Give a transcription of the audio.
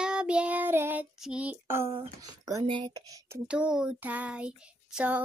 Zabiorę ci ogonek ten tutaj, co.